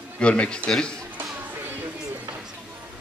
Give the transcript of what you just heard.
Görmek isteriz.